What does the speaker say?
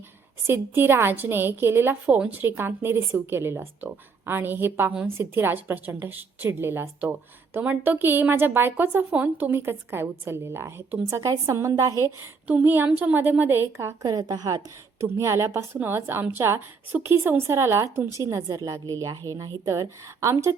सिद्धिराजने केलेला फोन श्रीकांतने रिसीव्ह केलेला असतो आणि हे पाहून सिद्धिराज प्रचंड चिडलेला असतो. तो म्हणतो की माझ्या बायकोचा फोन तुम्ही कसं काय उचललेला आहे? तुमचा काय संबंध आहे? तुम्ही आमच्या मध्ये मध्ये का करत आहात? तुम्ही आल्यापासूनच आमच्या सुखी संसाराला तुमची नजर लागलेली आहे, नाहीतर आमच्या